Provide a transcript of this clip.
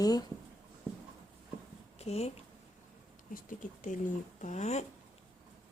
Okey. Lepas tu kita lipat.